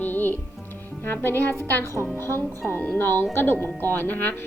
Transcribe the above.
นี้ นะคะเป็นนิทรรศการของห้องของน้องกระดูกมังกรนะคะ